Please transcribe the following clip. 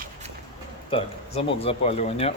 Так, замок запалювання.